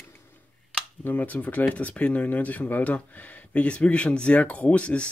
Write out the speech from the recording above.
Nochmal zum Vergleich das P99 von Walther, welches wirklich schon sehr groß ist.